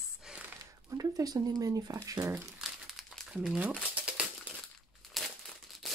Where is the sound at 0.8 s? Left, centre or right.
Right.